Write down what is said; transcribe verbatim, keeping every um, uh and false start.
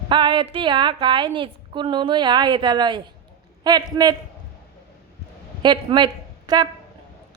หาเห็ดที่หาขายนี่คุณหนูนุ้ยหาเห็ดอะไร เห็ดเม็ด เห็ดเม็ดครับ